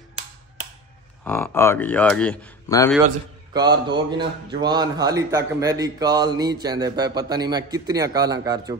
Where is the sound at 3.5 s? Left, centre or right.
Centre.